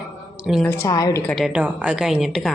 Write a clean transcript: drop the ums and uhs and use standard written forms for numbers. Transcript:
നിങ്ങൾ ചായ കുടിക്കട്ടെ കേട്ടോ, അത് കഴിഞ്ഞിട്ട് കാണാം.